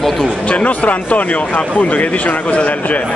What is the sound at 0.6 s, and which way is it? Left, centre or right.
Speech, left.